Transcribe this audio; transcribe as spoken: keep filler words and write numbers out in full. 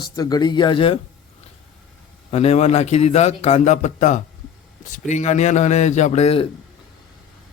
મસ્ત ગળી ગયા છે અને એમાં નાખી દીધા કાંદા પત્તા, સ્પ્રિંગ અનિયન અને જે આપણે.